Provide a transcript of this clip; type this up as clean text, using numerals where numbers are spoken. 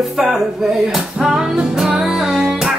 Fighter, babe. From the blind. I